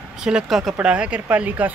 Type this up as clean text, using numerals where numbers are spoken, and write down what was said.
Silk का कपड़ा है, कृपाली का।